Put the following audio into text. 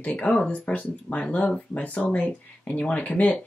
Think, oh, this person's my love, my soulmate, and you want to commit.